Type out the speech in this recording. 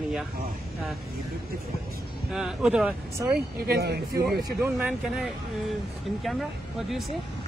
Yeah. You look different. Sorry, you can, if you don't mind, can I in camera? What do you say?